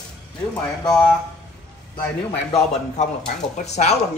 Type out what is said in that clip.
Nếu mà em đo đây, nếu mà em đo bình không là khoảng 1m6 luôn.